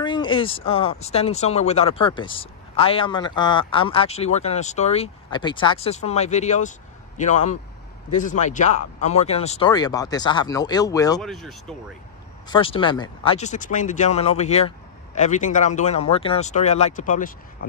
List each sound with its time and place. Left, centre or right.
0.0 s speech: centre
12.4 s speech: centre